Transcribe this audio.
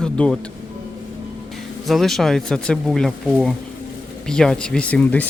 Дот. Залишається цибуля по 5,80.